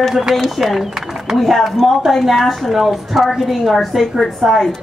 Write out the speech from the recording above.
Reservation, we have multinationals targeting our sacred site.